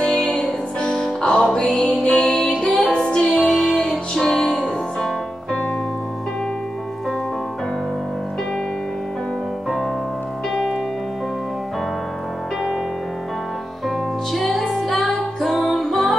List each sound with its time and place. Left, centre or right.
0.2 s music: centre
13.8 s music: centre